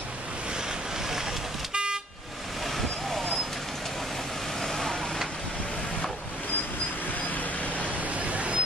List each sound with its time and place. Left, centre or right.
1.7 s vehicle: right
4.6 s vehicle: centre
8.2 s a sound: right